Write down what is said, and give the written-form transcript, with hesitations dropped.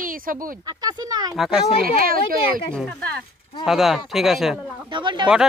সবুজ। আকাশি নাই। আকাশি। হ্যাঁ, ওইটাই। সাদা, ঠিক আছে। কটা?